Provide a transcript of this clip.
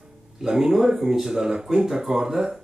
La minore comincia dalla quinta corda.